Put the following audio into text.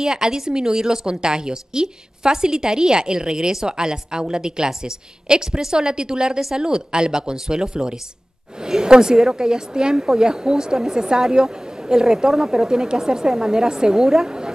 A disminuir los contagios y facilitaría el regreso a las aulas de clases, expresó la titular de salud, Alba Consuelo Flores. Considero que ya es tiempo, ya es justo, es necesario el retorno, pero tiene que hacerse de manera segura.